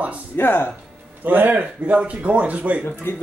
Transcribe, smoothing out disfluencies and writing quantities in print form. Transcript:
Yeah. So here. We gotta keep going. Just wait. We have to keep.